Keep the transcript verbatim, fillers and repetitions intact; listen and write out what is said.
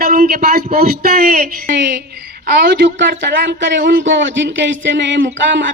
उनके पास पहुंचता है। आओ, झुककर सलाम करें उनको जिनके हिस्से में मुकाम।